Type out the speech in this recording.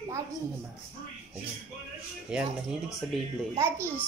Saan na ba? Ayan. Ayan, mahilig sa Beyblade. Daddy.